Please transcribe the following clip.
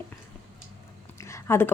அதுக்கு.